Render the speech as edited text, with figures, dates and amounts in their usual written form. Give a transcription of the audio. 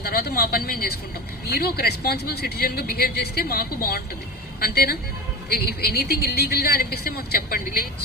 తర్వాత మా పని మేము చేసుకుంటాం. మీరు ఒక రెస్పాన్సిబుల్ సిటిజన్గా బిహేవ్ చేస్తే మాకు బాగుంటుంది, అంతేనా? If anything ఇల్లీగల్గా అనిపిస్తే మాకు చెప్పండి.